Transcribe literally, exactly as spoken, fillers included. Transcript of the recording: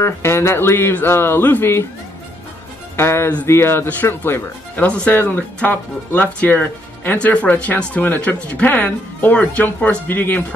And that leaves uh, Luffy as the, uh, the shrimp flavor. It also says on the top left here, enter for a chance to win a trip to Japan or Jump Force video game.